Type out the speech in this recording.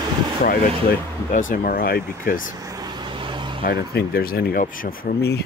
Privately does MRI because I don't think there's any option for me.